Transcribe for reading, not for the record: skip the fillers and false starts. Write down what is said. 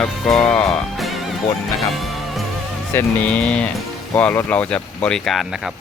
แล้วก็ อุบลนะครับ เส้นนี้ก็รถเราจะบริการนะครับ